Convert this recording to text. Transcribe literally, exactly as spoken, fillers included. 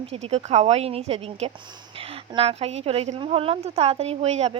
চিটিকে খাওয়াইনি সেদিনকে, না খাইয়ে চলে গেছিলাম। ভাবলাম তো তাড়াতাড়ি হয়ে যাবে।